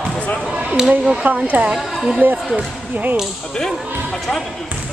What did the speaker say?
What's that? Illegal contact. You lifted your hand. I did? I tried to do it.